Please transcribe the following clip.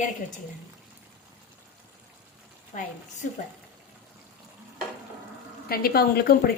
இறக்கி வச்சிடலாம். Fine, super. கண்டிப்பாக உங்களுக்கும் பிடிக்கும்.